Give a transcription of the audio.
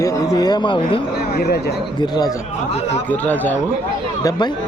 ఇది ఏమా ఇది? గిర్రాజా. గిర్రాజా. ఇది గిర్రాజావు 70.